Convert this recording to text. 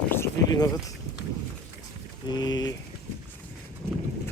Już zrobili nawet. I.